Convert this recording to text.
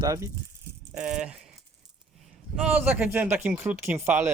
Dawid. No, zakończyłem takim krótkim fale.